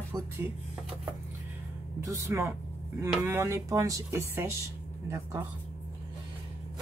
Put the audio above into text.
Tapoter doucement. Mon éponge est sèche, d'accord.